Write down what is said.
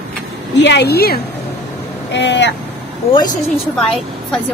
E aí, hoje a gente vai fazer